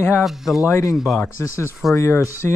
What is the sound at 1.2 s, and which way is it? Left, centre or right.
Speech, left.